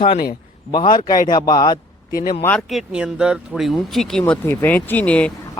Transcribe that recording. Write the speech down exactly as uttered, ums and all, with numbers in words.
બહાર કાઢ્યા બાદ તેને માર્કેટની અંદર થોડી ઊંચી કિંમતે વેચીને.